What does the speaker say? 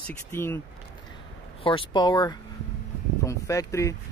16 horsepower from factory.